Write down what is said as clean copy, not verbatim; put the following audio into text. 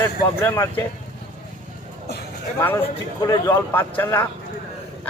Problem আছে, মানুষ ঠিক করে জল পাচ্ছে না।